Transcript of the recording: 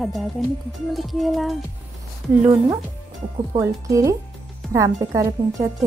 හදාගන්නේ කොහොමද කියලා. ලුණු, උකු පොල් කිරි, රම්පෙ කරපිංචත්.